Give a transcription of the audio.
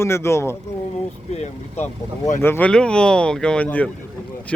Не дома. Я думаю, мы успеем и там побывать. Да по-любому, командир.